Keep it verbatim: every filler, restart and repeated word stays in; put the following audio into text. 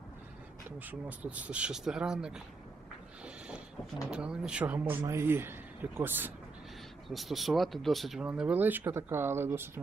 Тому що у нас тут шестигранник. От, але нічого, можна її якось застосувати. Досить вона невеличка така, але досить.